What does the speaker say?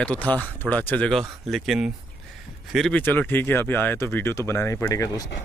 तो था थोड़ा अच्छा जगह, लेकिन फिर भी चलो ठीक है, अभी आए तो वीडियो तो बनाना ही पड़ेगा दोस्त।